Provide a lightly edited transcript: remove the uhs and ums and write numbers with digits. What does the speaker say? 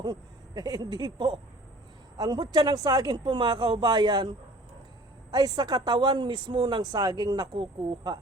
Hindi po. Ang mutya ng saging po, mga kaubayan, ay sa katawan mismo ng saging nakukuha.